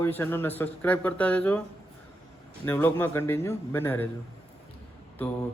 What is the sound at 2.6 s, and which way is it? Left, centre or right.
Speech, centre.